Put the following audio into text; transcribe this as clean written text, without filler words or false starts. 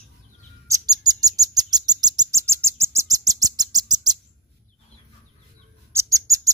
(no speech)